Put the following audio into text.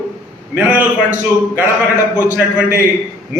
Mineral funds గడప గడపకు వచ్చినటువంటి.